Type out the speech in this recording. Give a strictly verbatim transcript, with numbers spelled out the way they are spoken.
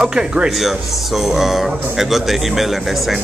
Okay, great. Yeah, so uh, I got the email and I signed.